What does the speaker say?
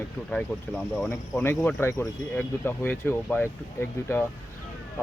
একটু ট্রাই করছিলাম। আমরা অনেক অনেকবার ট্রাই করেছি, এক দুটা হয়েছেও বা এক দুটা।